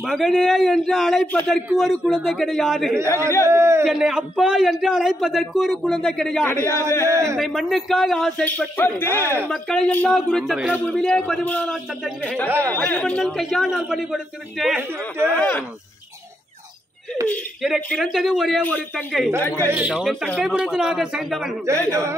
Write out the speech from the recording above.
மகனே என்று அழைப்பதற்கு ஒரு குழந்தை கிடையாது. என்னை அப்பா என்று அழைப்பதற்கு ஒரு குழந்தை கிடையாது. என்னை மண்ணுக்காக ஆசைப்பட்டு மக்களை எல்லாம் குருச்சத்திர பூமியிலே 13 நாள் சந்தையிலே அதிமன்னன் கையால் நான் பலி கொடுத்து விட்டேன். எனக்கு இருந்தது ஒரே ஒரு தங்கை. என் தங்கை புறத்திலாக சேர்ந்தவன்.